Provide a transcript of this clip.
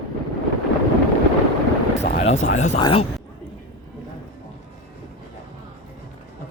สายแล้วสายแล้วสายแล้ว